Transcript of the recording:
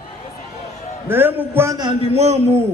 Naye mu ggwanga ndimu omu.